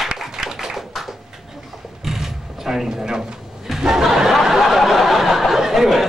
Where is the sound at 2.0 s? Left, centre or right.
Centre.